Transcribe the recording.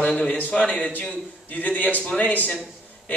Hallelujah. It's funny that you did the explanation.